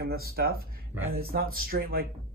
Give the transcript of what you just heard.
This stuff, and it's not straight like.